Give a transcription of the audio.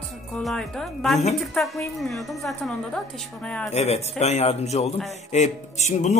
Kolaydı. Ben bir tık takmayı bilmiyordum. Zaten onda da Ateş bana yardım etti. Evet, ben yardımcı oldum. Evet. Şimdi bunun